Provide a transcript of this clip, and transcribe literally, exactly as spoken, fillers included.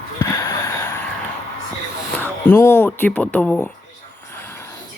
Ну, типа того.